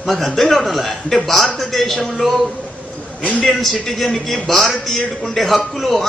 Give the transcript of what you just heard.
మాకు అర్థం కావటంలా. అంటే భారతదేశంలో ఇండియన్ సిటిజన్కి, భారతీయుడికి ఉండే హక్కులు.